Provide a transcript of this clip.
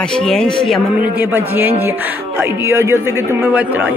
Paciencia, mami no tiene paciencia. Ay, Dios, yo sé que tú me vas a extrañar.